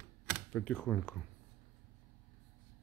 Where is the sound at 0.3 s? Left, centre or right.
Centre.